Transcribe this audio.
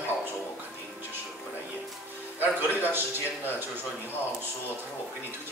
好，我说我肯定就是会来演。但是隔了一段时间呢，就是说宁浩说，他说我给你推荐。